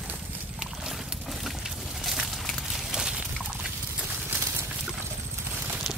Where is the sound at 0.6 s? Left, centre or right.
Centre.